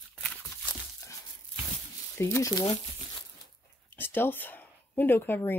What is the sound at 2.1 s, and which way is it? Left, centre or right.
Speech, left.